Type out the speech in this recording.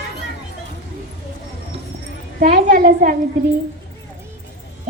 काय झालं सावित्री?